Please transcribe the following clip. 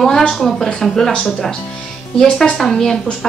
Cómodas como por ejemplo las otras. Y estas también, pues.